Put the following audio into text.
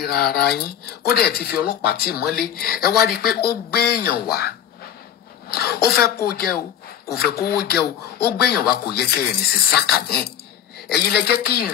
Ara yín kódà ẹ ti fi ọlọ́pàá tì mọ́lé. Ẹ wá rí i pé ó gbé èèyàn wá, ó fẹ́ kó jẹ́ o, kò fẹ́ kówó jẹ́ o, ó gbé èèyàn wá, kò yẹ kẹ́ ẹ̀ rìn sí sàkání. Ẹ̀yin lẹ jẹ́ kí.